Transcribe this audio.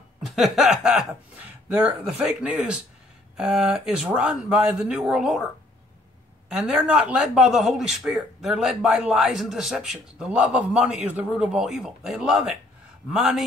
The fake news is run by the New World Order. And they're not led by the Holy Spirit. They're led by lies and deceptions. The love of money is the root of all evil. They love it. Money.